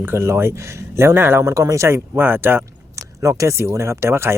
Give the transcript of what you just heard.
เกินร้อย แล้วหน้าเรามันก็ไม่ใช่ว่าจะ ลอกแค่สิวนะครับ แต่ว่าไข